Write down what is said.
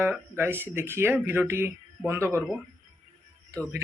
Guys দেখিয়ে ভিডিওটি বন্ধ করব। তো।